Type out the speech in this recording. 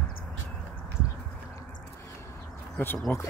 That's a walk.